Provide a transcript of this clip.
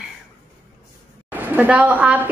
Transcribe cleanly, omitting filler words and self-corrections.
बताओ आप।